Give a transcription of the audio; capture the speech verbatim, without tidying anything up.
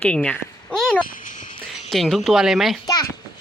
เก่งเนี่ย นี่หนู เก่งทุกตัวเลยไหม จ้ะ